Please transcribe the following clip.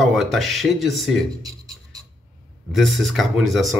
Ó, tá cheio dessas carbonização.